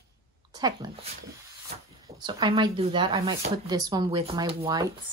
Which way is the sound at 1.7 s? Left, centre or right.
Right.